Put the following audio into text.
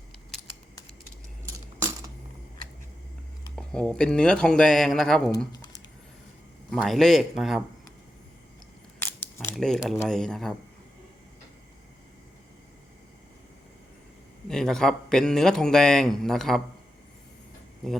โอ้โหเป็นเนื้อทองแดงนะครับผม หมายเลขนะครับ หมายเลขอะไรนะครับ นี่นะครับเป็นเนื้อทองแดงนะครับ เนื้อ